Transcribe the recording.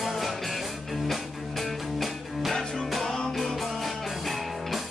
Natural born woman.